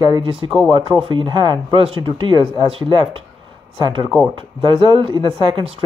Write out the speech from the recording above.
Krejcikova, trophy in hand, burst into tears as she left center court. The result in the second straight.